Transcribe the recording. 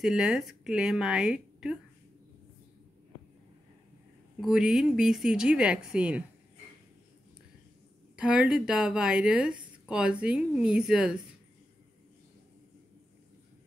Bacillus Calmette Guerin BCG vaccine. Third, the virus causing measles.